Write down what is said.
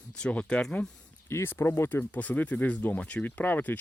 Цього терну і спробувати посадити десь вдома, чи відправити,